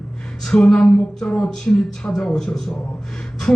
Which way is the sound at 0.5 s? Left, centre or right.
Left.